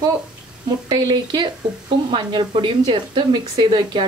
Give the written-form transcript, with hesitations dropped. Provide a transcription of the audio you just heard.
അപ്പോൾ മുട്ടയിലേക്ക് ഉപ്പും മഞ്ഞൾപ്പൊടിയും ചേർത്ത് മിക്സ് ചെയ്ത് വെക്കുക.